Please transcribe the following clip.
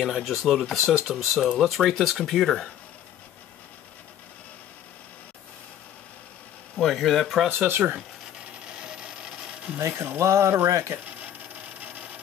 And I just loaded the system, so let's rate this computer. Boy, I hear that processor making a lot of racket.